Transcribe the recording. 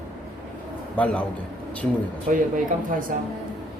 말 나오게 질문해가지고. Bây giờ cam thai sao?